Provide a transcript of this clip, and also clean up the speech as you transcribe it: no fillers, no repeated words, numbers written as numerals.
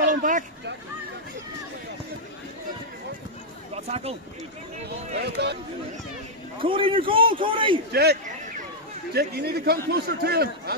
On back. Got a tackle. Cody, your goal, Cody! Jack, you need to come closer to him.